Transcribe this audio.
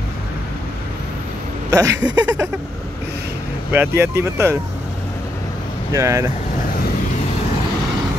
Berhati-hati betul. Ya, dah.